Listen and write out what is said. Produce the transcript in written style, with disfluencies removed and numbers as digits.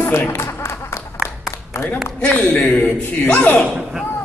Thing. Marina? Hello, Q. Oh!